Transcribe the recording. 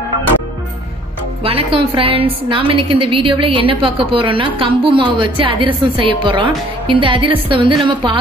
வணக்கம் ஃப்ரெண்ட்ஸ், நாம் இன்னைக்கு இந்த வீடியோவில் என்ன பார்க்க போறோம்னா கம்பு மாவு வச்சு அதிரசம் செய்ய போறோம். இந்த அதிரசத்தை வந்து நம்ம